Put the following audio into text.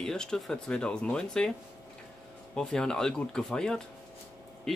Erste für 2019. Hoffe, ihr habt all gut gefeiert.